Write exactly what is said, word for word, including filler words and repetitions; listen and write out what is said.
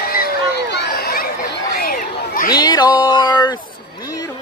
Meters! Meters!